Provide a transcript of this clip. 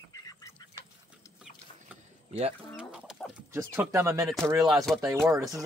Yep. Just took them a minute to realize what they were. This is